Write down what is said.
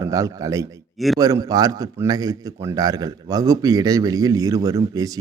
கலை. இருவரும் பார்த்து புன்னகைத்து கொண்டார்கள். வகுப்பு இடைவெளியில் இருவரும் பேசி.